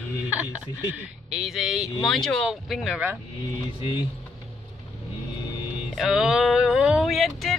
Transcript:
Easy. Easy. Mind your wing mirror. Easy. Easy. Oh, you did.